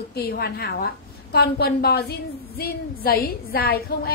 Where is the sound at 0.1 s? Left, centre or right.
Left.